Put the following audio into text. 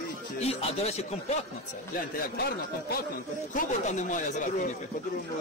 І, а до речі, компактно це. Гляньте, як гарно, компактно. Хобота немає зверху. По-другому.